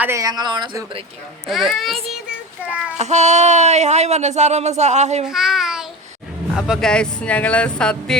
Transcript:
അതെ, ഞങ്ങൾ ഓണം സെലിബ്രേറ്റ് ചെയ്യും. അതെ. ഹായ് ഹായ് പറഞ്ഞ സാറമ്മ, ഹായ്. അപ്പൊ ഗൈസ്, ഞങ്ങള് സദ്യ.